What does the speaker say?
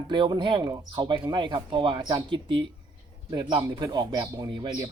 เปลวมันแห้งเนาะเข้าไปข้างในครับเพราะว่าอาจารย์กิตติ เลิศล้ำนี่เพิ่นออกแบบหมองนี้ไว้เรียบ